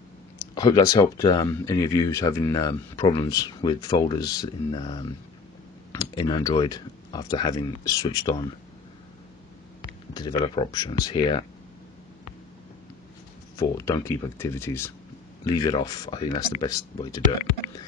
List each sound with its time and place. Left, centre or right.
0.6 s speech: centre
9.8 s speech: centre
13.6 s speech: centre